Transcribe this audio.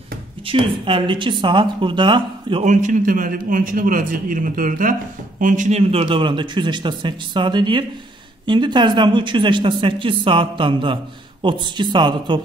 252 saat burada, 12-ni deməli, 12-ni vuracağıq 24-ə, 12-ni 24-ə vuranda 288 saat eləyir. İndi təzədən bu 288 saatdan da 32 saatı toplayırıq.